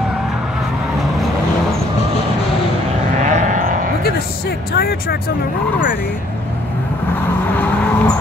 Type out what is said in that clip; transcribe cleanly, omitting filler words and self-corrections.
Look at the sick tire tracks on the road already.